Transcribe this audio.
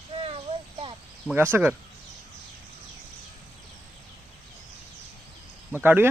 हा, बोलतात. मग असं कर, मग काढूया.